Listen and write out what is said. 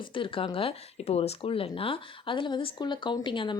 இருக்காங்க இப்போ ஒரு ஸ்கூல்லன்னா, அதில் வந்து ஸ்கூலில் கவுண்டிங் அந்த.